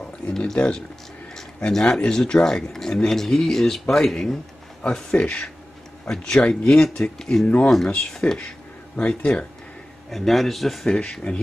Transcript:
In the desert. And that is a dragon. And then he is biting a fish, a gigantic, enormous fish right there. And that is the fish, and